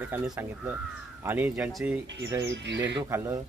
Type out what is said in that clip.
नागरिकांनी सांगितलं आणि ज्यांचे इथं मेंढरू खाल्लं.